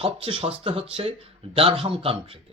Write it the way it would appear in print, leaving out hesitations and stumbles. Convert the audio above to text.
সবচেয়ে সস্তা হচ্ছে ডারহাম কান্ট্রিতে।